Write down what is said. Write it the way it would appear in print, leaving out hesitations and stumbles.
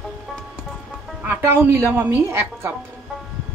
আটাও নিলাম আমি 1 কাপ।